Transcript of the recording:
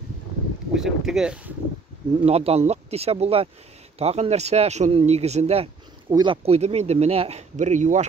Үзем теге наданлык дисә була, тагын нәрсә, шуның нигезендә уйлап куйдым инде, менә бер юаш.